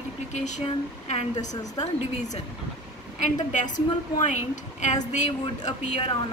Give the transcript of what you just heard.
Multiplication and this is the division. And the decimal point as they would appear on